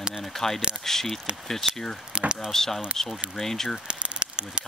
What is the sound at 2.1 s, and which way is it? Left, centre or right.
Speech, right.